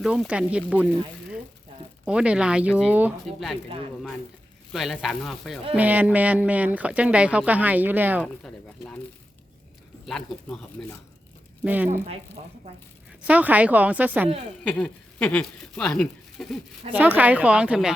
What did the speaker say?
ร่วมกันเฮ็ดบุญ โอ้ได้หลายอยู่ 10 ล้านก็อยู่ประมาณร้อยละ 3เนาะครับเขาเอา แมนแมนแมนเขาจังใดเขาก็ให้อยู่แล้ว เท่าไหร่วะ1.6 ล้านเนาะครับแม่เนาะ แมน เศร้าขายของซะสั่น วัน เศร้าขายของเถอะแม่